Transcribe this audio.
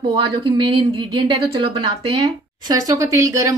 पोहा जो कि main ingredient है। तो चलो बनाते हैं। सरसों का तेल गरम।